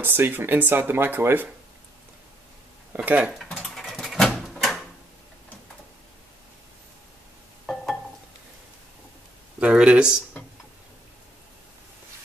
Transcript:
See from inside the microwave. Okay. There it is.